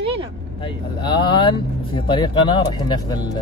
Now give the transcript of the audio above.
هنا. هيا. الآن في طريقنا رايحين ناخذ.